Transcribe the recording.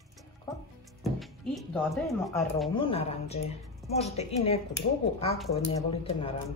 Tako. I dodajemo aromu narandže. Možete i neku drugu ako ne volite narandžu.